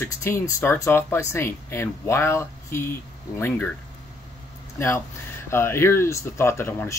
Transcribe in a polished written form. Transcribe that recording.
16 starts off by saying, and while he lingered. Now, here's the thought that I want to